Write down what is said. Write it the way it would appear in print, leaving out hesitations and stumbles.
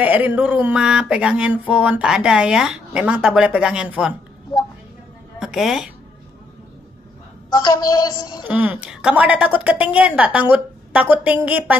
Rindu rumah, pegang handphone, tak ada ya. Memang tak boleh pegang handphone. Ya. Oke. Oke, Miss. Kamu ada takut ketinggian tak? Takut tinggi.